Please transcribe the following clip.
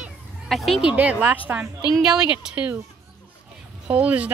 I think he did last time. I think he got like a 2. Hole is